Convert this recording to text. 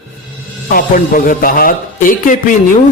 आपण बघत आहात AKP news.